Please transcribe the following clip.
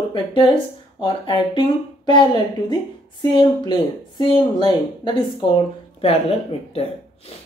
Vectors are acting parallel to the same plane, same line, that is called parallel vector.